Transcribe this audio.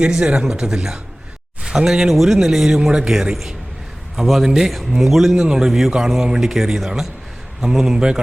തരാൻ പറ്റത്തില്ല. അങ്ങനെ ഞാൻ ഒരു നിലയിലും കൂടെ കയറി. അപ്പോൾ അതിന്റെ മുകളിൽ നിന്നുള്ള വ്യൂ കാണുവാൻ വേണ്ടി കയറിയതാണ്. നമ്മൾ മുമ്പേ.